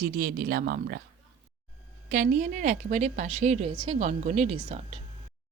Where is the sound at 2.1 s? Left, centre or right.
Right.